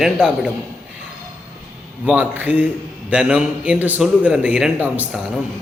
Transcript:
இரண்டாம் இடம் வாக்கு, தனம் என்று சொல்லுகிற அந்த இரண்டாம் ஸ்தானம்.